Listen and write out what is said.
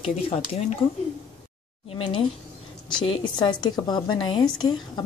के दिखाती हूँ इनको। ये मैंने 6 इस साइज़ के कबाब बनाए हैं इसके। अब।